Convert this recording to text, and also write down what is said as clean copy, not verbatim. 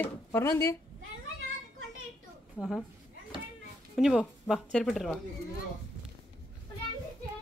ഒരെണ്ണം എന്തിയെ? ആഹാ കുഞ്ഞു പോ, വാ ചെരുപ്പിട്ടിട്ട് വാ.